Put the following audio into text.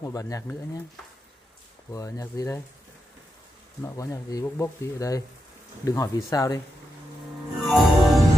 Một bản nhạc nữa nhé. Của nhạc gì đây? Nó có nhạc gì bốc bốc tí ở đây. Đừng hỏi vì sao đi.